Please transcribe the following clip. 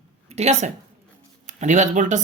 ঠিক আছে? Reverse voltage.